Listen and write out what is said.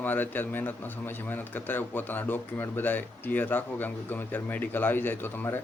તમારે અત્યારે મહેનતનો સમય છે, મહેનત કરતા રહો, પોતાના ડોક્યુમેન્ટ બધા ક્લિયર રાખો, કેમ કે ગમે ત્યારે મેડિકલ આવી જાય તો તમારે.